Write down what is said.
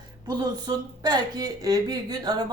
Bulunsun. Belki bir gün arama.